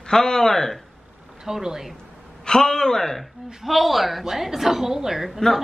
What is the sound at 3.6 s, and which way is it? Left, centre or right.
A woman's voice, centre.